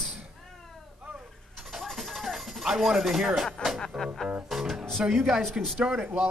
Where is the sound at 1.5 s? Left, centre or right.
Centre.